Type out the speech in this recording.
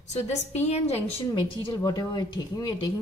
So this PN junction material, whatever we are taking